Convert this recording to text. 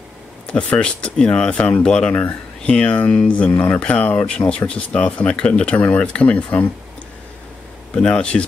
At first, you know, I found blood on her hands and on her pouch and all sorts of stuff, and I couldn't determine where it's coming from. But now that she's